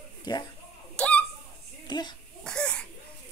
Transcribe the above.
Yeah. Yeah.